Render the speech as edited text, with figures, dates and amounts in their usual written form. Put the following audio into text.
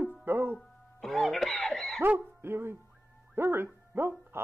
No door, no ceiling. There is no.